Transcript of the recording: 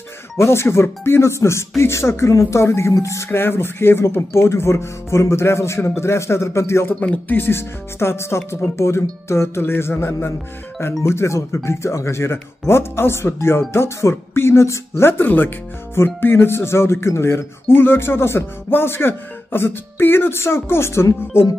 Wat als je voor peanuts een speech zou kunnen onthouden die je moet schrijven of geven op een podium voor een bedrijf? Als je een bedrijfsleider bent die altijd met notities staat op een podium te lezen en moeite heeft om het publiek te engageren. Wat als we jou dat voor peanuts, letterlijk voor peanuts zouden kunnen leren? Hoe leuk zou dat zijn? Wat als het peanuts zou kosten om